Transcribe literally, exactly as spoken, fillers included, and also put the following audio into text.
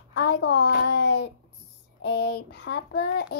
I got a Peppa.